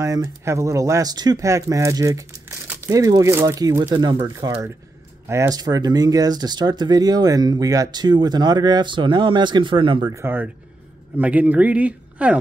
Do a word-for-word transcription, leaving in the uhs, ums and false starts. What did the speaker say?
Have a little last two-pack magic. Maybe we'll get lucky with a numbered card. I asked for a Dominguez to start the video, and we got two with an autograph, so now I'm asking for a numbered card. Am I getting greedy? I don't